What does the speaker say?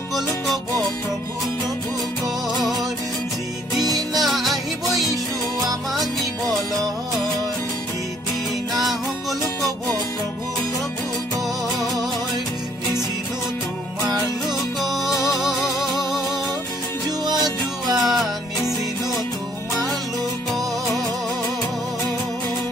সকলো কব প্ৰভু প্ৰভু কয়, যিদিনা আহিব যীশু আমাক নিবলৈ, সিদিনা সকলো কব প্ৰভু প্ৰভু কয়। নিচিনো তোমালোকক, যোৱা যোৱা, নিচিনো তোমালোকক।